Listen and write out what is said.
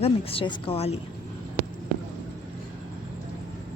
Mix చేసుకోవాలి.